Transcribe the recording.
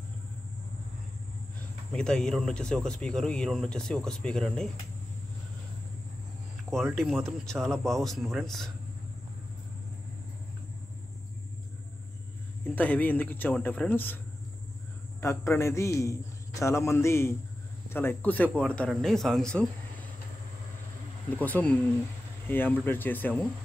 మిగతా ఈ రెండు వచ్చేసి ఒక స్పీకరు, ఈ రెండు వచ్చేసి ఒక స్పీకర్ అండి. క్వాలిటీ మాత్రం చాలా బాగా వస్తుంది ఫ్రెండ్స్. ఇంత హెవీ ఎందుకు ఇచ్చామంటే ఫ్రెండ్స్, ట్రాక్టర్ అనేది చాలామంది చాలా ఎక్కువసేపు వాడతారండి సాంగ్స్, అందుకోసం ఈ యాంప్లిఫైర్ చేసాము.